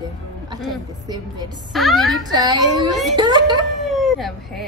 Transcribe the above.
The room, hata in the same bed so many times. I've had.